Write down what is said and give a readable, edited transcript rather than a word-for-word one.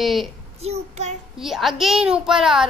ये ऊपर, ये अगेन ऊपर आ।